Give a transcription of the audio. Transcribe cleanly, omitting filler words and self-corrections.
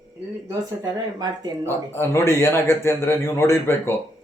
ಇಲ್ಲಿ ದೋಸೆ ಥರ ಮಾಡ್ತೇನೆ ನೋಡಿ. ನೋಡಿ, ಏನಾಗತ್ತೆ ಅಂದರೆ ನೀವು ನೋಡಿರ್ಬೇಕು.